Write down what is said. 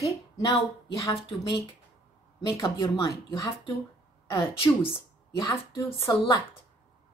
Okay, now you have to make up your mind. You have to choose. You have to select.